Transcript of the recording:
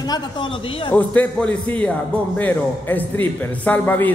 Nada todos los días. Usted, policía, bombero, stripper, salvavidas.